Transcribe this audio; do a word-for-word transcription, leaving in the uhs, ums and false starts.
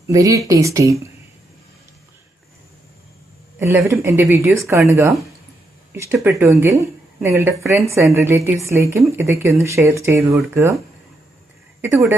Very tasty. എല്ലാവരും എന്റെ videos കാണുക. ഇഷ്ടപ്പെട്ടുവെങ്കിൽ നിങ്ങളുടെ ഫ്രണ്ട്സ് ആൻഡ് റിലേറ്റീവ്സിലേക്കും ഇതൊക്കെ ഒന്ന് ഷെയർ ചെയ്ത് കൊടുക്കുക. ഇതുകൂടാതെ.